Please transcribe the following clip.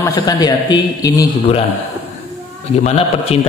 Masukkan di hati, ini hiburan. Bagaimana percintaan.